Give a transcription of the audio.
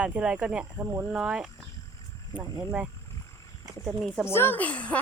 านทีไรก็เนี่ยสมุนน้อย นั่นเห็นไหม ก็จะมีสมุน